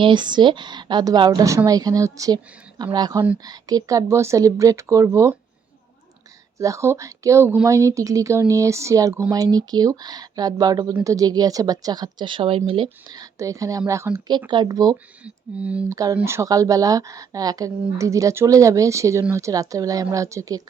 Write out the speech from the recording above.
এসছে রাত 12টার সময়। এখানে হচ্ছে আমরা এখন কেক কাটবো, সেলিব্রেট করব। দেখো কেউ ঘুমায়নি, টিকলিকেও নিয়ে এসেছি, আর ঘুমায়নি কেউ, রাত 12টা পর্যন্ত জেগে আছে বাচ্চা কাচ্চা সবাই মিলে। তো এখানে আমরা এখন কেক কাটবো, কারণ সকালবেলা এক এক দিদিরা চলে যাবে, সেজন্য হচ্ছে রাত্রেবেলায় আমরা হচ্ছে কেক।